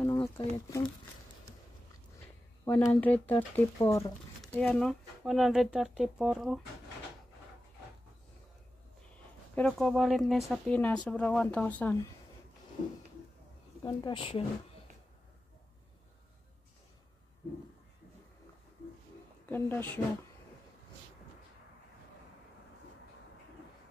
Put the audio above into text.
Ano nga kaya ito? 134. Ayan o. 134 oh. Pero kobalint niya sa Pinas, sobra 1,000. Ganda siya. Ganda siya.